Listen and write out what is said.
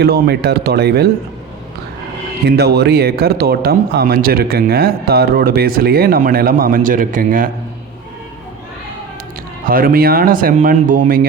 Kilometre தொலைவில் இந்த 1 acre தோட்டம் அமைஞ்சிருக்குங்க. தார் ரோடு பேஸ்லேயே நம்ம நிலம் அமைஞ்சிருக்குங்க. அருமையான செம்மண் பூமிங்க.